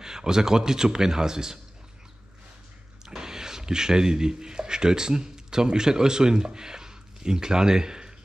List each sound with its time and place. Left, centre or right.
0.0 s a man's voice: centre
3.1 s speech: centre